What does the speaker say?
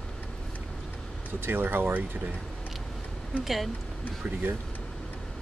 So Taylor, how are you today? I'm good. You pretty good?